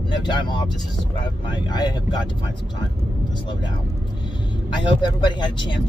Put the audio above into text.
No time off. This is I have got to find some time to slow down. I hope everybody had a chance.